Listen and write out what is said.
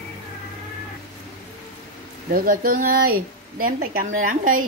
Được rồi cưng ơi, đem tay cầm lại đẳng đi.